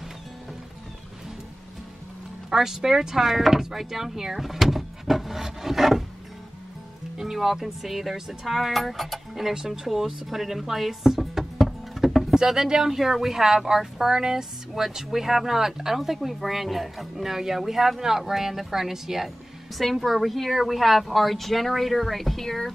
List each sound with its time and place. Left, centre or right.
2.5 s speech: centre
7.2 s speech: centre
9.9 s speech: centre
10.9 s a sound: centre
12.4 s speech: centre
12.9 s speech: centre
19.9 s speech: centre